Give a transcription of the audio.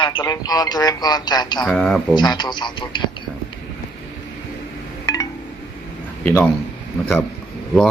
เจริญพร เจริญพร จ้า จ้า ครับผม สาธุ สาธุ จ้า จ้า ครับ พี่น้องนะครับ รอ